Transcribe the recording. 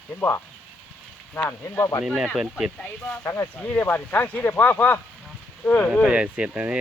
เห็นบ่ นั่น เห็นบ่บัด นี่แม่เพลินจิต สังกะสีเด้บัดนี้ สังกะสีเด้ พอ พอ เออ พ่อใหญ่เสร็จอันนี้